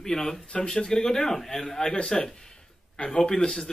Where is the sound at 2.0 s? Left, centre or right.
Left.